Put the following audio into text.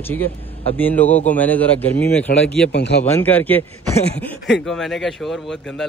ठीक है, अभी इन लोगों को मैंने ज़रा गर्मी में खड़ा किया, पंखा बंद करके। इनको मैंने कहा शोर बहुत गंदा।